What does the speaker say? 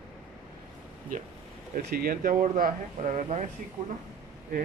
Ya. El siguiente abordaje para ver la vesícula es